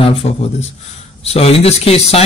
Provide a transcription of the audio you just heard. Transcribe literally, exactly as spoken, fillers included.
Alpha for this. So in this case, sine